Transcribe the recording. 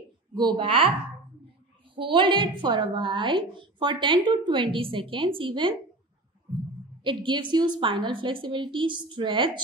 Go back. Hold it for a while, for 10 to 20 seconds even. It gives you spinal flexibility, stretch.